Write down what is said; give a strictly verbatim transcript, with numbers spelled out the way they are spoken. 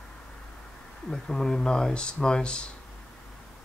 Like a nice, nice.